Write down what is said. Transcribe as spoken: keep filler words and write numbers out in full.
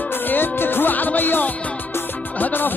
يدك عربية الهضرة.